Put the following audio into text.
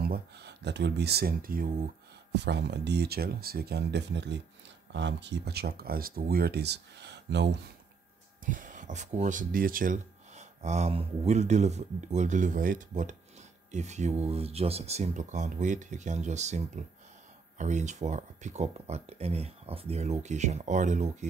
That will be sent to you from DHL, so you can definitely keep a track as to where it is. Now, of course, DHL will deliver it, but if you just simply can't wait, you can just simply arrange for a pickup at any of their location or the location.